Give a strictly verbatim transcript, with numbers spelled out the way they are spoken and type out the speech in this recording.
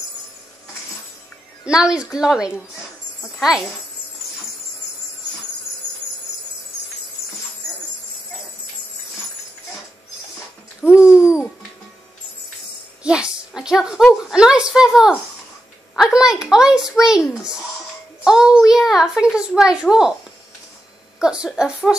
Now he's glowing. Okay. Ooh. Yes, I killed. Oh, an ice feather! I can make ice wings! Oh yeah, I think it's where I drop. Got a frost.